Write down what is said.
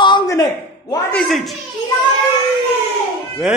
Long neck. What is it?